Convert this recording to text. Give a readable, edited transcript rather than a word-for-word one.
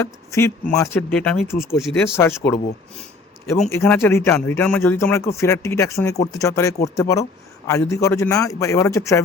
5th মার্চের date আমি choose করছি, দিয়ে সার্চ করব। এবং এখানে আছে রিটার্ন। রিটার্ন মানে যদি তোমরা কেউ ফেরার টিকিট একসঙ্গে করতে চাও তাহলে করতে পারো, আর যদি করো যে না, এবার হচ্ছে ট্রাভেল।